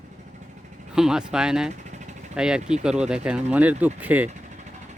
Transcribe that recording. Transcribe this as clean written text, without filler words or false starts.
মাছ পায় না, তাই আর কি করবো দেখেন মনের দুঃখে।